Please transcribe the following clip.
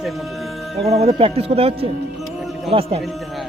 এখন আমাদের প্র্যাকটিস কোথায় হচ্ছে? রাস্তায়। হ্যাঁ।